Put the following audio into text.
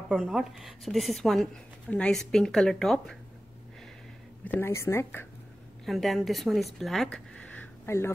Or not. So this is one nice pink color top with a nice neck, and then this one is black. I love.